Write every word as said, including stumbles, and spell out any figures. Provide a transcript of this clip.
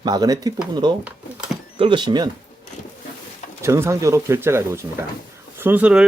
마그네틱 부분으로 긁으시면 정상적으로 결제가 이루어집니다. 순서를.